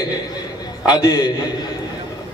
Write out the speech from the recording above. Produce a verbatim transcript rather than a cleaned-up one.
આજે.